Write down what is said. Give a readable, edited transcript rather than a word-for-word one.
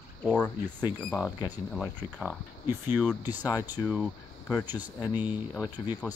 or you think about getting an electric car. If you decide to purchase any electric vehicles,